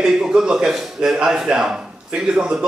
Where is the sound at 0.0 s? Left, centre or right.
Centre.